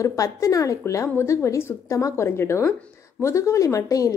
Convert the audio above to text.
ஒரு 10 நாளைக்குள்ள முதுகு வலி சுத்தமாக குறைஞ்சிடும். முதுகு வலி மட்டும் இல்லை.